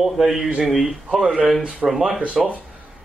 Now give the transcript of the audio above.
They're using the HoloLens from Microsoft.